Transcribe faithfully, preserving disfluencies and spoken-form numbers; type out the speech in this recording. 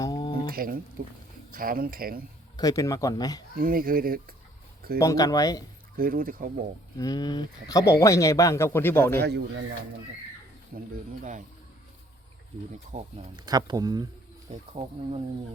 มันแข็งทุกขามันแข็ง เคยเป็นมาก่อนไหม ไม่เคยเลยเคย ป้องกันไว้ เคยรู้แต่เขาบอก อืมเขาบอกว่ายังไงบ้างครับคนที่บอกเนี่ย ถ้าอยู่นานๆมันจะมันเดินไม่ได้ อยู่ในคอกนอน ครับผม แต่คอกนั้นมันไม่มี